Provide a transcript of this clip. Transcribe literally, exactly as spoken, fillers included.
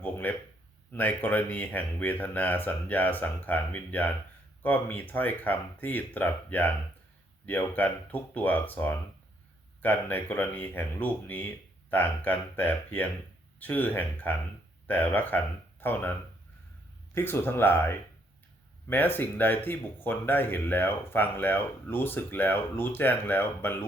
วงเล็บ ในกรณีแห่งเวทนาสัญญาสังขารวิญญาณ ก็มีถ้อยคำที่ตรัสอย่างเดียวกันทุกตัวอักษร กันในกรณีแห่งรูปนี้ต่างกันแต่เพียงชื่อแห่งขันธ์แต่ละขันธ์เท่านั้น ภิกษุทั้งหลาย แม้สิ่งใดที่บุคคลได้เห็นแล้ว ฟังแล้ว รู้สึกแล้ว รู้แจ้งแล้ว บรรลุ